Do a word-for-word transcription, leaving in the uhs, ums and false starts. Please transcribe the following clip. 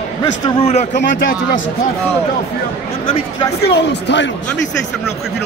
Mister Ruda, come on down to WrestleCon Philadelphia. Let me can I Look at all those titles. Let me say something real quick. If you don't.